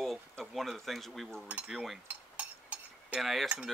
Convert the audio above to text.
Of one of the things that we were reviewing, and I asked him to